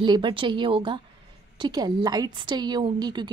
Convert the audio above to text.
Labour चाहिए होगा, ठीक है, लाइट्स चाहिए होंगी क्योंकि।